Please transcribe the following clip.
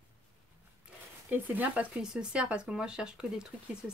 Et c'est bien parce qu'il se sert, parce que moi je cherche que des trucs qui se